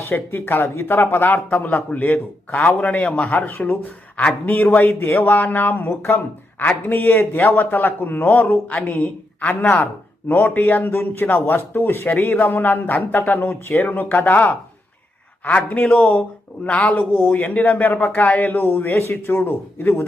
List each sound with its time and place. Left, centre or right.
0.0 s speech: left
5.0 s a man's voice: left
18.9 s a man's voice: left